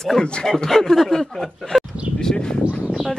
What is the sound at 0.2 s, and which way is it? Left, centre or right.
Speech, left.